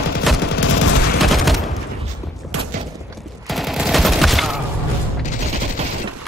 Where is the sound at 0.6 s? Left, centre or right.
Left.